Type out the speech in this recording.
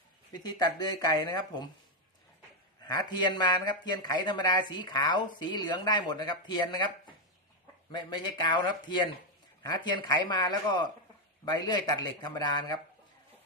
วิธีตัดเดือยไก่นะครับ ผม หาเทียนมานะครับ เทียนไขธรรมดาสีขาว สีเหลืองได้หมดนะครับ เทียนนะครับ ไม่ใช่กาวนะครับ เทียน หาเทียนไขมาแล้วก็ใบเลื่อยตัดเหล็กธรรมดานะครับ